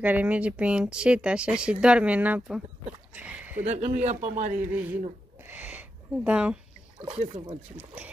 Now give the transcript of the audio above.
Care merge pe încet așa și doarme în apă. Păi dacă nu e apa mare, e regină. Da. Ce să facem?